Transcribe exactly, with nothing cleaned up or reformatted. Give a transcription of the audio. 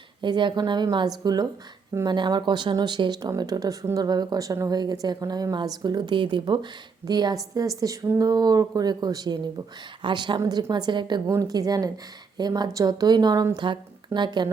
এই যে এখন আমি মাছগুলো মানে আমার কষানো শেষ, টমেটোটা সুন্দরভাবে কষানো হয়ে গেছে। এখন আমি মাছগুলো দিয়ে দেব, দিয়ে আস্তে আস্তে সুন্দর করে কষিয়ে নেব। আর সামুদ্রিক মাছের একটা গুণ কি জানেন, এ মাছ যতই নরম থাক না কেন।